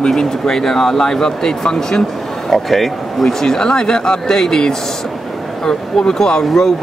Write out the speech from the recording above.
We've integrated our live update function. Okay. Which is a live update is what we call our